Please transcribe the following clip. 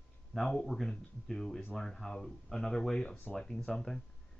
Now what we're going to do is learn how another way of selecting something.